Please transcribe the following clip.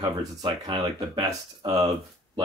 Covers. It's like kind of like the best of.